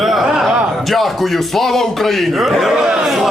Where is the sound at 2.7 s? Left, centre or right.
Centre.